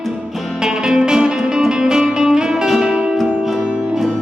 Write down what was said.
(no speech)